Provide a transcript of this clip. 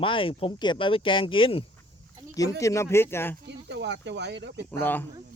ไม่ผมเก็บไปไว้แกงกิน กินจิ้มน้ำพริกไง กินจะหวาดจะไหวแล้วไป เหรอ